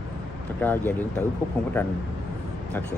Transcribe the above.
Thật ra về điện tử Phúc không có rành thật sự.